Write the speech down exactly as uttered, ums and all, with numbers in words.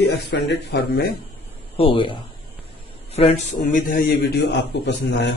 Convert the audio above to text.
Expanded form में हो गया। फ्रेंड्स, उम्मीद है ये वीडियो आपको पसंद आया।